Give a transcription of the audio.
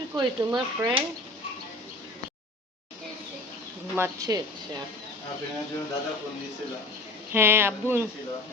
কই তোমার ফ্রেন্ড? ঘুমাচ্ছে। আচ্ছা। আফরিনের জন্য দাদা ফোন দিয়েছিল। হ্যাঁ, আব্বু।